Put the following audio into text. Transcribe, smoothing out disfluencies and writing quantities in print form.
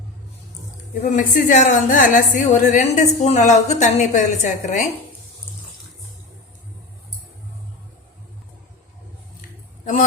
இப்போ மிக்சி ஜாரை வந்து அலசி ஒரு 2 ஸ்பூன் அளவுக்கு தண்ணி இப்போ இதில் சேர்க்குறேன். நம்ம